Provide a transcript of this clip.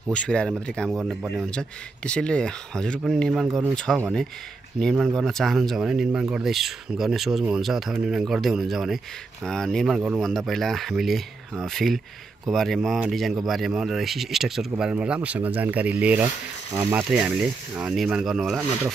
होस पुर्याएर मात्रै काम गर्नुपर्ने हुन्छ। त्यसैले हजुर पनि निर्माण गर्नु छ भने, निर्माण गर्न चाहनुहुन्छ भने, निर्माण गर्ने सोचमा हुनुहुन्छ अथवा निर्माण गर्दै हुनुहुन्छ भने निर्माण गर्नुभन्दा पहिला हामीले फिल्डको बारेमा, डिजाइनको बारेमा र स्ट्रक्चरको बारेमा राम्रोसँग जानकारी लिएर मात्रै हामीले निर्माण गर्नुहोला, नत्र।